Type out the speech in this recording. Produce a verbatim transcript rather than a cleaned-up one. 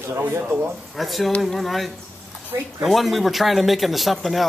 Is that all we got? The one? That's the only one I, the one we were trying to make into something else.